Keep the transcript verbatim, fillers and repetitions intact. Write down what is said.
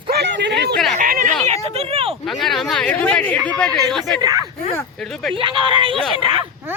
నేనేం ముట్టలేను, నన్ను ఎత్తుతుర్రు. బంగారం అమ్మ, ఎటు చూపెట్టు, ఎటు చూపెట్టు, ఎటు చూపెట్టు, ఎటు చూపెట్టు. తీయంగా ఎవరైనా చూసిండ్రా?